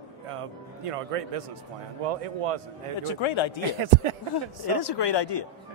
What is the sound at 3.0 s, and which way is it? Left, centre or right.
Speech, left.